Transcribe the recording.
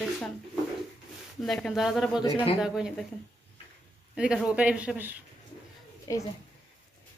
দেখছেন, দেখেন যারা যারা বলতেছিলেন দাগ হয়নি, দেখেন এদিকে আসো, এই যে।